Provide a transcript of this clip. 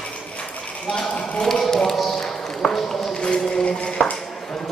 Last four spots, the four spots available.